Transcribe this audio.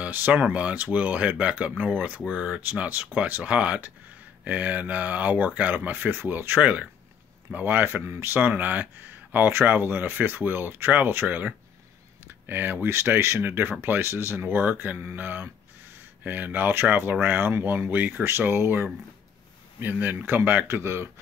Summer months, we'll head back up north where it's not quite so hot, and I'll work out of my fifth wheel trailer. My wife and son and I all travel in a fifth wheel travel trailer, and we station at different places and work, and I'll travel around 1 week or so, and then come back to the